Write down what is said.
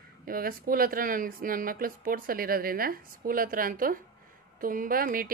ಇವಾಗ ಸ್ಕೂಲ್ ಹತ್ರ ನನ್ನ ಮಕ್ಕಳು ಸ್ಪೋರ್ಟ್ಸಲ್ಲಿರೋದ್ರಿಂದ ಸ್ಕೂಲ್ ಹತ್ರ ಅಂತೂ ತುಂಬ ಮೀಟಿಂಗ್.